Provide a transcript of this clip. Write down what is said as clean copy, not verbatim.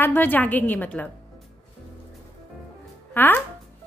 रात भर जागेंगे मतलब? हाँ।